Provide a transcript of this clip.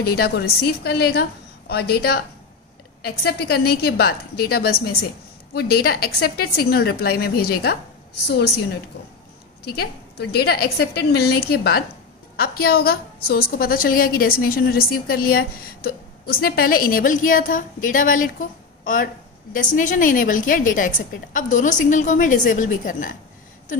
Data को receive कर लेगा और डेटा एक्सेप्ट करने के बाद डेटा बस में से वो data accepted signal reply में भेजेगा सोर्स यूनिट को। ठीक है, तो डेटा एक्सेप्टेड मिलने के बाद अब क्या होगा, सोर्स को पता चल गया कि डेस्टिनेशन ने रिसीव कर लिया है, तो उसने पहले इनेबल किया था डेटा वैलिड को और डेस्टिनेशन ने इनेबल किया डेटा एक्सेप्टेड। अब दोनों सिग्नल को हमें डिसेबल भी करना है। तो